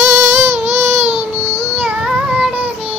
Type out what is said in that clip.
நீ ஆடவே.